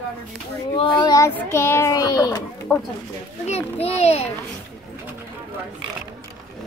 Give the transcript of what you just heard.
Whoa, that's scary. Look at this.